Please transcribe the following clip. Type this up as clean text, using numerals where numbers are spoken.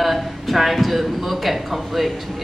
Trying to look at conflict.